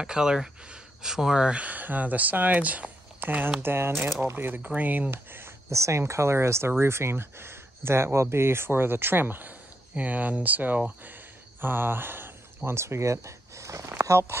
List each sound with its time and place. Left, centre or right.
0.0 s speech: centre; by 3.5 s right
3.6 s speech: right
5.1 s speech: right
5.7 s speech: right
14.0 s speech: right